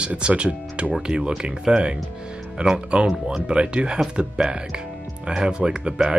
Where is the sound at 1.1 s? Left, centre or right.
Centre.